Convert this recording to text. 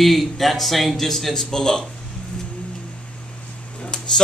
That same distance below.